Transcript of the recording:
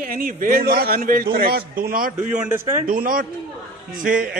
Any veiled or unveiled threats. Do not. Do you understand? Do not say.